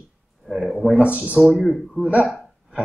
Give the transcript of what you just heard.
思いますし、そういうふうな